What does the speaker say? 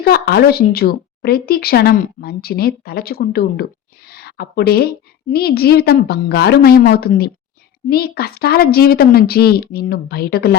ఆలోచించు. ప్రతి క్షణం మంచినే తలచుకుంటూ ఉండు. అప్పుడే నీ జీవితం బంగారుమయమవుతుంది. నీ కష్టాల జీవితం నుంచి నిన్ను బయటకు.